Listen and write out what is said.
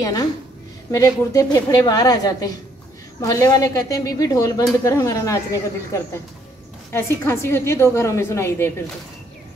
है ना, मेरे गुर्दे फेफड़े बाहर आ जाते हैं। मोहल्ले वाले कहते हैं बीबी ढोल बंद कर, हमारा नाचने को दिल करता है। ऐसी खांसी होती है दो घरों में सुनाई दे फिर तो।